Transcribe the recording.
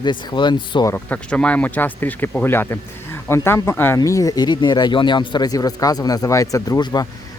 Десь хвилин 40, так що маємо час трішки погуляти. Он там мій рідний район, я вам сто разів розказував, називається Дружба.